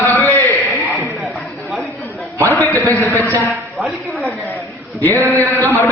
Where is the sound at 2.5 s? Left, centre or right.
Left.